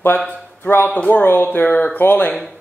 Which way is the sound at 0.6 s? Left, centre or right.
Left.